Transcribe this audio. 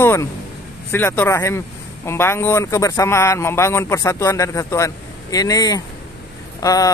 Silaturahim, membangun kebersamaan, membangun persatuan dan kesatuan. Ini.